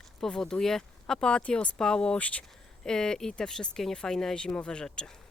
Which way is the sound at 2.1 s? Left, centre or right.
Left.